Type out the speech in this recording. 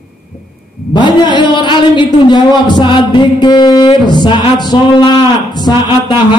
Banyak orang alim itu jawab saat zikir, saat sholat, saat tahajud.